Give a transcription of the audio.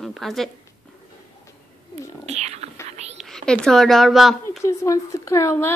Pause it. No. Get off of me. It's so adorable. It just wants to curl up.